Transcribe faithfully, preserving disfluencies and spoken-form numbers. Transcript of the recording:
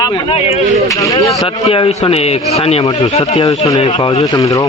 સત્યાવીસો ને એક સાનિયા મરચું, સત્યાવીસો ને એક ભાવ છે મિત્રો.